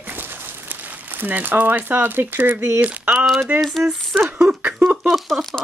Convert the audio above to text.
And then, oh, I saw a picture of these. Oh, this is so cool.